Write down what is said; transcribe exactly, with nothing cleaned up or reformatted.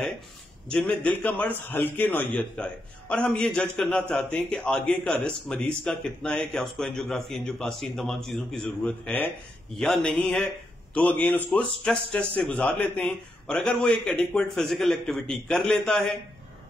है जिनमें दिल का मर्ज हल्के नौइयत का है और हम ये जज करना चाहते हैं कि आगे का रिस्क मरीज का कितना है, क्या उसको एंजियोग्राफी, एंजियोप्लास्टी, इन तमाम चीजों की जरूरत है या नहीं है, तो अगेन उसको स्ट्रेस टेस्ट से गुजार लेते हैं। और अगर वो एक adequate physical activity कर लेता है।